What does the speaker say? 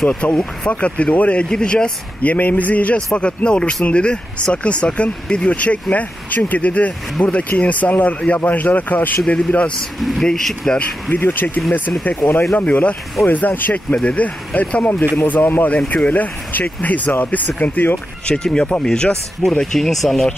Tavuk. Fakat dedi oraya gideceğiz. Yemeğimizi yiyeceğiz. Fakat ne olursun dedi. Sakın sakın video çekme. Çünkü dedi buradaki insanlar yabancılara karşı dedi biraz değişikler. Video çekilmesini pek onaylamıyorlar. O yüzden çekme dedi. E tamam dedim o zaman, madem ki öyle çekmeyiz abi, sıkıntı yok. Çekim yapamayacağız. Buradaki insanlar.